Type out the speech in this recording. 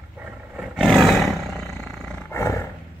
(no speech)